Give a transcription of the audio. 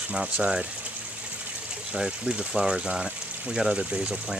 From outside. So I leave the flowers on it. We got other basil plants.